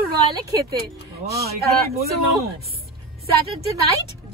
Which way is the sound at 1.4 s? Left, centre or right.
Right.